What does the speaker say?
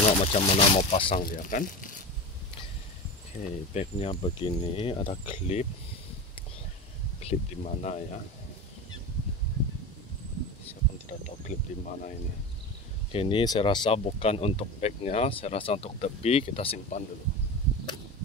Tengok macam mana mau pasang dia kan. Okey, bagnya begini, ada klip. Klip di mana ya? Saya pun tidak tahu klip di mana ini. Okey, ini saya rasa bukan untuk bagnya, saya rasa untuk tepi, kita simpan dulu.